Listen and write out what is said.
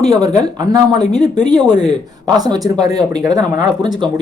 அவர்கள் அண்ணாமலை மீது பெரிய ஒரு பாசம் வச்சிருப்பாரு அப்படிங்கிறத நம்மளால புரிஞ்சுக்க முடியும்.